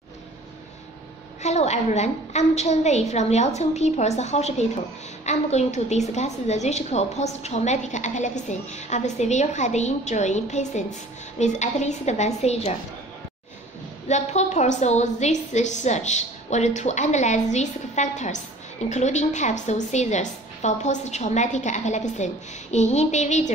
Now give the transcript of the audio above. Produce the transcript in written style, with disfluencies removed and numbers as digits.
Hello everyone, I'm Chen Wei from Liaocheng People's Hospital. I'm going to discuss the risk of post-traumatic epilepsy after severe head injury in patients with at least one seizure. The purpose of this research was to analyze risk factors, including types of seizures for post-traumatic epilepsy in individuals.